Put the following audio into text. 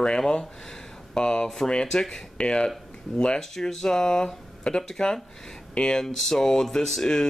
Diorama from Antec at last year's Adepticon, and so this is.